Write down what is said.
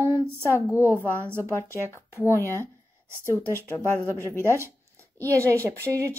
Głowa, zobaczcie, jak płonie. Z tyłu też to bardzo dobrze widać. I jeżeli się przyjrzycie,